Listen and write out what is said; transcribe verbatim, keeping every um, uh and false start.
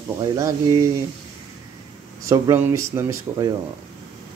Po kayo lagi. Sobrang miss na miss ko kayo.